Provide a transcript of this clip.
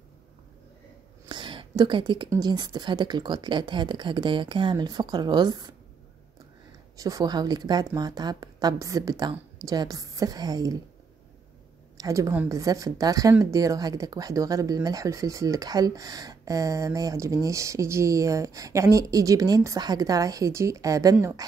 دوكا تيك نجي نستف هذاك ال côtelette هذاك هكذايا كامل فوق الرز. شوفوا هاوليك بعد ما طاب، طاب زبدة، جا بزاف هايل، عجبهم بزاف في الدار. خير ما ديروا هكذاك وحده غير بالملح والفلفل الكحل، ما يعجبنيش، يجي يعني يجي بنين، بصح هكذا رايح يجي ابن.